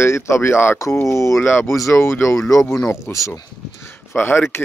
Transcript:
ܐܝ ܛܒܝܥܐ ܟܠܗ ܒܘ ܙܘܕܐ ܘܠܐ ܒܘ ܢܩܘܨܐ. ܦܐ ܗܪܟܐ.